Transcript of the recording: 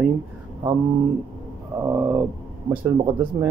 हम मशहद मुक़द्दस में।